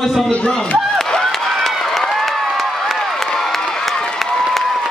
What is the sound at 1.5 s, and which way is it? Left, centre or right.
Run, centre.